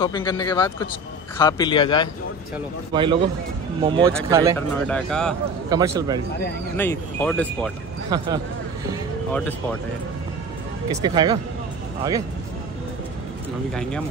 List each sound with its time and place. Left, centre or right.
0.0 s speech: centre
2.9 s speech: centre
4.6 s speech: centre
5.7 s speech: centre
6.8 s speech: centre
8.1 s speech: centre
9.3 s speech: centre
11.0 s speech: centre